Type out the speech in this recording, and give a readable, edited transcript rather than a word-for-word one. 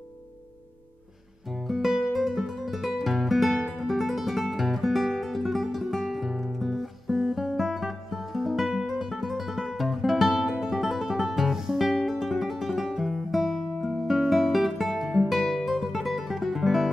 (no speech)